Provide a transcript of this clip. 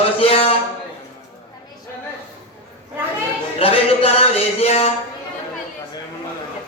Ramesh Gupta నామధేయస్య.